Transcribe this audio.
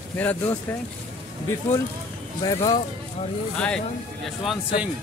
मेरा दोस्त है विपुल, वैभव और ये यशवंत सिंह।